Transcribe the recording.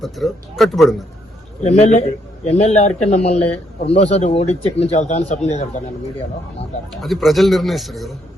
కట్టుబడి ఉన్నారు. MLA RK మిమ్మల్ని రెండోసారి ఓడించి ఇక్కడి నుంచి వెళ్తానని శపథం చేశారు సార్. నేను మీడియాలో మాట్లాడతాను. అది ప్రజలు నిర్ణయిస్తారు కదా.